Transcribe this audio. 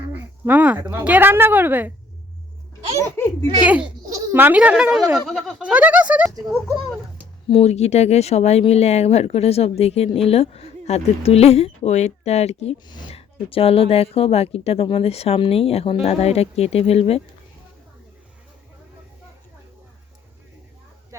মামা কে রান্না করবে? কে? মামি রান্না করবে? সোজা কর, সোজা। মুরগিটাকে সবাই মিলে একবার করে সব দেখে নিল হাতে তুলে ওয়েটটা আর কি। তো চলো দেখো বাকিটা তোমাদের সামনেই। এখন দাদা এটা কেটে ফেলবে।